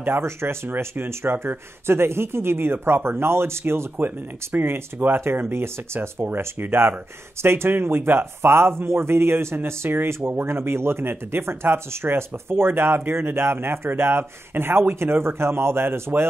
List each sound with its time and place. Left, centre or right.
0.0 s speech: right
5.1 s speech: right